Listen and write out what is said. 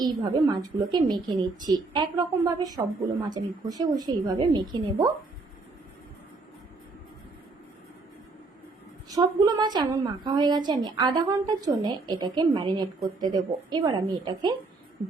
এইভাবে মাছগুলোকে মেখে নিচ্ছি। একরকমভাবে সবগুলো মাছ আমি ঘষে ঘষে এইভাবে মেখে নেব। সবগুলো মাছ এমন মাখা হয়ে গেছে, আমি আধা ঘন্টার জন্য এটাকে ম্যারিনেট করতে দেব। এবার আমি এটাকে